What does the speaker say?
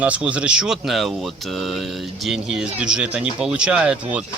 У нас хозрасчетная, вот, деньги из бюджета не получает, вот.